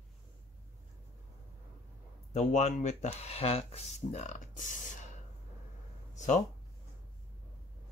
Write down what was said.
The one with the hex nuts. So.